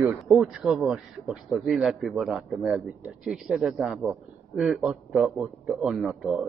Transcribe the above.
Ócskavas, azt az illető barátom elvitte Csíkszeredába, ő adta ott annak a